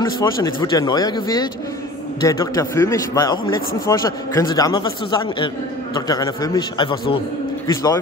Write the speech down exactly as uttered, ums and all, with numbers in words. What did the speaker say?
Bundesvorstand, jetzt wird ja neuer gewählt. Der Doktor Füllmich war ja auch im letzten Vorstand. Können Sie da mal was zu sagen? Äh, Doktor Reiner Füllmich, einfach so, wie es läuft.